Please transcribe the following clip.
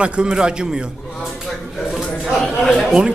Kömür acımıyor. Onun.